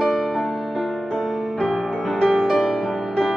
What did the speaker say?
(no speech)